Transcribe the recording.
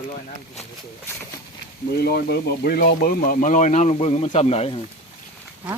ลอยน้ำกิน บ่ได้ลอยเบิ่ง บ่ได้ลอยเบิ่ง มาลอยน้ำลงเบิ่งมันส่ำใดฮะ ฮะ